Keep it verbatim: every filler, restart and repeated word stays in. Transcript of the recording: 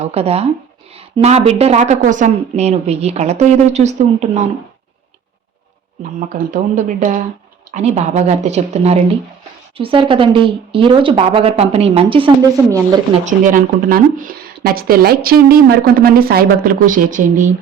కదా. నా బిడ్డ రాక కోసం నేను వెయ్యి కళ్ళతో ఎదురు చూస్తూ ఉంటున్నాను. నమ్మకంతో ఉండు బిడ్డ అని బాబాగారితో చెప్తున్నారండి. చూశారు కదండి, ఈరోజు బాబాగారు పంపిన మంచి సందేశం మీ అందరికీ నచ్చింది అని అనుకుంటున్నాను. నచ్చితే లైక్ చేయండి, మరికొంతమంది సాయి భక్తులకు షేర్ చేయండి.